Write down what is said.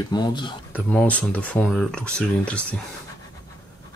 Mode. The mouse on the phone looks really interesting.